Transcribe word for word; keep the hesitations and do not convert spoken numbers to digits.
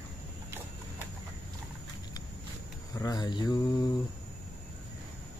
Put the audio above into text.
Rahayu.